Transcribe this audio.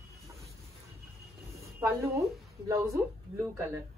பல்லுவும் பிளவுஸும் blue colour.